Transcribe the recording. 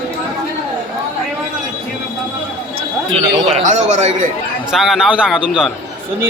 सांगा, नाव सांगा तुमचं. सुनील.